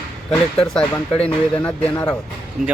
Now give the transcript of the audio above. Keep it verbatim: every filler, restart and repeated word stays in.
Collector साहेबांकडे निवेदनात देणार आहोत. तुमच्या.